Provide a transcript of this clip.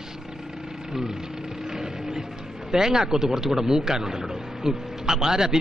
തേങ്ങാക്കൊത്ത് കുറച്ചും കൂടെ മൂക്കാനുണ്ടല്ലോ.